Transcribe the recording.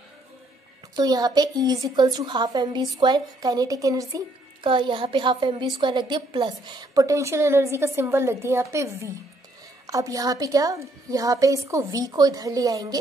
तो यहाँ पे E is equals to half m v square, kinetic energy का यहाँ पे half M we square रख दिया, plus potential energy का सिंबल रख दिया यहाँ पे V। अब यहाँ पे क्या, यहाँ पे इसको V को इधर ले आएंगे।